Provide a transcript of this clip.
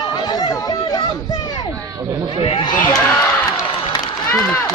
Also muss ja.